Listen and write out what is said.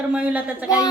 मयूला त्याचं काही.